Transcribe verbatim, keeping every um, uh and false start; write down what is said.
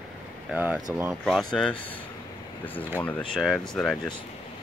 Uh, it's a long process. This is one of the sheds that I just